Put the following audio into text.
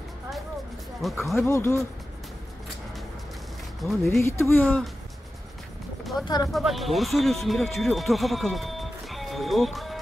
Kayboldu. Aa, kayboldu. Aa, nereye gitti bu ya? O tarafa bak. Doğru söylüyorsun Miraç, yürü o tarafa bakalım. Aa, yok.